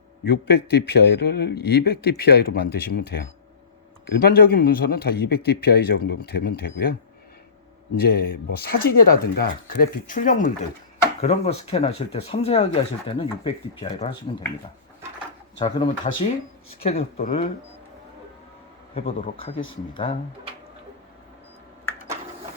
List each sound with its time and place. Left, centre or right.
0.3 s a man's voice: left
7.9 s a man's voice: left
15.5 s speech: centre
18.9 s speech: left